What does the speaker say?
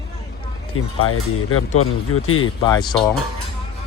ทีมไปดีเริ่มต้นอยู่ที่บ่าย 2